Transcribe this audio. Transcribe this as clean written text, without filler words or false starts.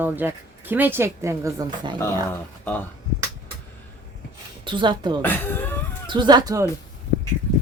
Olacak. Kime çektin kızım sen ya? Ah ah. Tuz at oğlum. Tuz at oğlum.